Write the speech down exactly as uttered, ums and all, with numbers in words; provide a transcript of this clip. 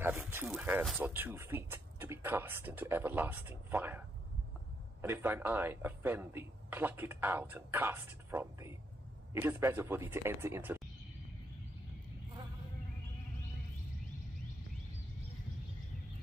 Having two hands or two feet, to be cast into everlasting fire. And if thine eye offend thee, pluck it out and cast it from thee. It is better for thee to enter into